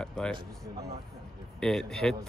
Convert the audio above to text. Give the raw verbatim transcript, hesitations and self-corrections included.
But it hit.